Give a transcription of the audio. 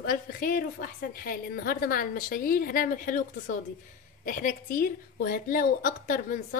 بألف خير وفي أحسن حال. النهارده مع المشاليل هنعمل حلو اقتصادي. إحنا كتير وهتلاقوا أكتر من صنف.